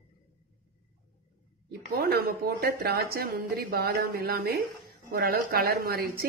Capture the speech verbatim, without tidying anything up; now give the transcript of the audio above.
இப்போ நாம போட்ட திராட்சை, முந்திரி, பாதாம் எல்லாமே ஓரளவு கலர் மாறிடுச்சு.